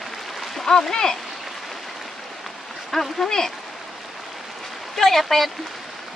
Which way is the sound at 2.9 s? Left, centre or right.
Centre.